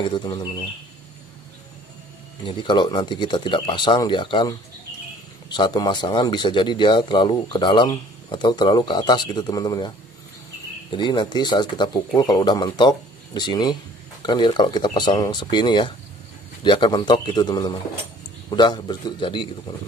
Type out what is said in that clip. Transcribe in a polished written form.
Gitu teman-teman ya. Jadi kalau nanti kita tidak pasang, dia akan saat pemasangan bisa jadi dia terlalu ke dalam atau terlalu ke atas gitu teman-teman ya. Jadi nanti saat kita pukul kalau udah mentok di sini kan, dia kalau kita pasang sepi ini ya, dia akan mentok gitu teman-teman. Udah berarti jadi gitu teman-teman.